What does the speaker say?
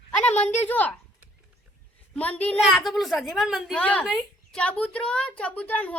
અને મંદિર જુઓ, મંદિર. આ તો પેલું સજીવન મંદિર જેવું નહીં? ચબૂતરો, ચબૂતરા.